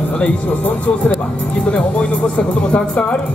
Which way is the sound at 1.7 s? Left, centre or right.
Left.